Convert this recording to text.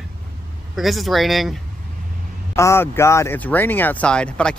Because it's raining. Oh God, it's raining outside, but I